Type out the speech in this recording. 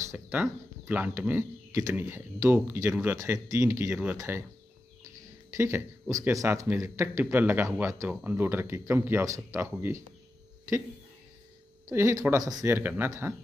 आवश्यकता प्लांट में कितनी है, 2 की ज़रूरत है, 3 की ज़रूरत है, ठीक है। उसके साथ में ट्रक टिपलर लगा हुआ तो अनलोडर की कम की आवश्यकता होगी, ठीक। तो यही थोड़ा सा शेयर करना था।